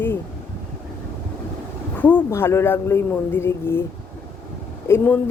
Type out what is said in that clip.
খুব ভালো লাগলো এই মন্দিরে গিয়ে। এই মন্দির।